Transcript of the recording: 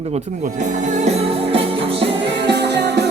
걸 트는 거지.